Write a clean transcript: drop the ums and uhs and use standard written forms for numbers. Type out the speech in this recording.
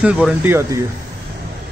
Warranty आती है।